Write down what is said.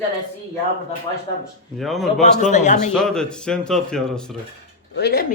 Neresi yağmur da başlamış. Yağmur Sobamız da başlamamış. yanıyor. Sadece sent atıyor ara sıra. Öyle mi?